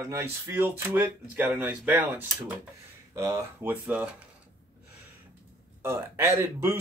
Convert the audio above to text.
A nice feel to it. It's got a nice balance to it. With the added boost.